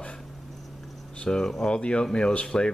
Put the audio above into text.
So all the oatmeal is flavored.